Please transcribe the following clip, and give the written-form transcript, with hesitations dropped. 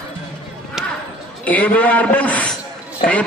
KBR bulls.